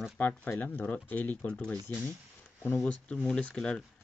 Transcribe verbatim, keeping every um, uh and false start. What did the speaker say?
আমরা পার্ট পাইলাম। ধরো L equal to পাইছি আমি কোনো বস্তুর মূল স্কেলার।